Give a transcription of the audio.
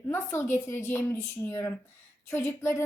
Nasıl getireceğimi düşünüyorum. Çocukların.